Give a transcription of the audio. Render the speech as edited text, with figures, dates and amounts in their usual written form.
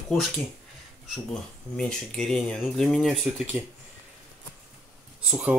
Кошки, чтобы уменьшить горение. Но для меня все-таки суховато.